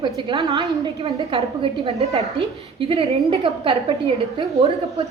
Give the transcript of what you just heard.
வச்சுக்கலாம். நான் இன்றைக்கு வந்து கருப்பு கட்டி வந்து தட்டி இதில் 2 கப் கருப்பட்டி எடுத்து 1 கப்பு.